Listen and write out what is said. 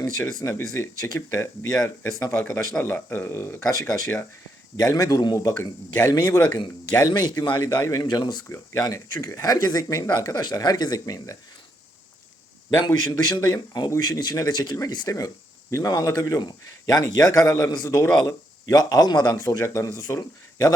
İçerisine bizi çekip de diğer esnaf arkadaşlarla karşı karşıya gelme durumu, bakın gelmeyi bırakın, gelme ihtimali dahi benim canımı sıkıyor. Yani çünkü herkes ekmeğinde arkadaşlar, herkes ekmeğinde. Ben bu işin dışındayım ama bu işin içine de çekilmek istemiyorum. Bilmem anlatabiliyor muyum? Yani ya kararlarınızı doğru alın ya almadan soracaklarınızı sorun ya da